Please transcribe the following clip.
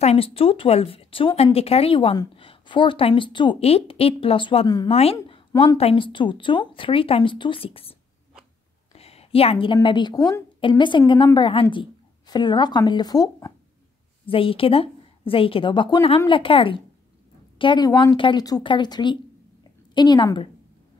Times 2 12، 2 and carry 1. 4 times 2 8، 8 plus 1 9، 1 times 2 2، 3 times 2 6. يعني لما بيكون ال missing number عندي في الرقم اللي فوق زي كده زي كده، وبكون عاملة carry، carry 1، carry 2، carry 3، any number.